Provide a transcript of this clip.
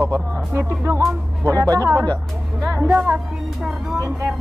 Nitip dong Om. Boleh banyak apa enggak? Enggak, skincare doang. Skincare.